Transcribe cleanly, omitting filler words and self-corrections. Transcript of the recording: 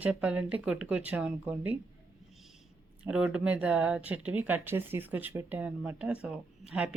చెప్పాలంటే కొట్టుకొచ్చాం అనుకోండి. రోడ్డు మీద చెట్టువి కట్ చేసి తీసుకొచ్చి పెట్టాను అనమాట. So happy.